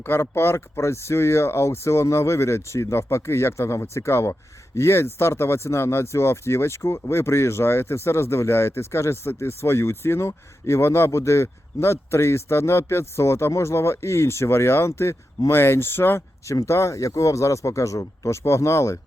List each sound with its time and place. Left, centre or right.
0.0 s speech: left